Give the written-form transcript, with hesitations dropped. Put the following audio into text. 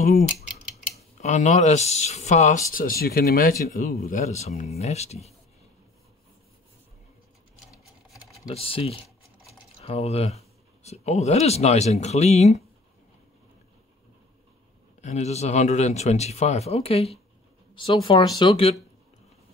Who are not as fast as you can imagine. Ooh, that is some nasty. Let's see how the... Oh, that is nice and clean. And it is 125. Okay. So far, so good.